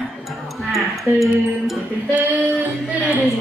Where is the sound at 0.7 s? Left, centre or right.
Centre.